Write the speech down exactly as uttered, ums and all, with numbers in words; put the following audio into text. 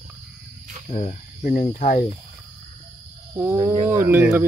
เออเป็นหนึ่งไทย โอ้หนึ่งครับ